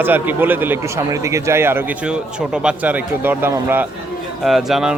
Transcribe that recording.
আর কি বলে দিলে একটু সামনের দিকে যাই, আরো কিছু ছোট বাচ্চার একটু দরদাম আমরা জানানোর।